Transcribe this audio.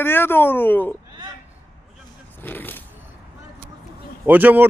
İleriye doğru. Hocam.